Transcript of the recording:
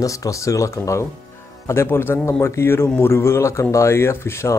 സ്ട്രെസ്സുകളൊക്കെ ഉണ്ടാകും. അതേപോലെ തന്നെ നമ്മൾക്ക് ഈ ഒരു മുറിവുകളൊക്കെ ഉണ്ടായ ഫിഷ്.